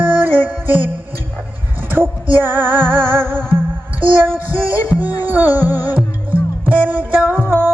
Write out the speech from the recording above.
นจิต ทุกอย่าง ยังคิด เอ็นจอ